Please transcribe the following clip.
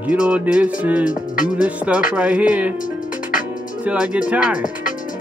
Get on this and do this stuff right here till I get tired.